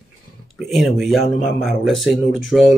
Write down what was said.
But anyway, y'all know my motto. Let's say no to drugs.